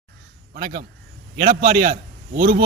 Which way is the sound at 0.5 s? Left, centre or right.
Right.